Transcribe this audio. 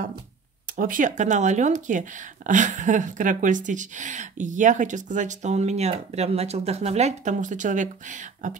Вообще, канал Аленки Караколь Стич, я хочу сказать, что он меня прям начал вдохновлять, потому что человек